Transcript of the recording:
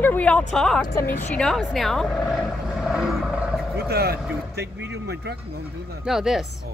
We all talked. I mean, she knows now. You take video of my truck? Don't do that. No, this.